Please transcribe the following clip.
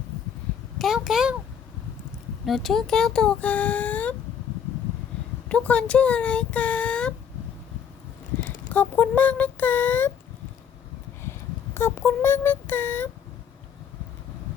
แก้วแก้ว หนูชื่อแก้วตูครับ ทุกคนชื่ออะไรครับ ขอบคุณมากนะครับ ขอบคุณมากนะครับ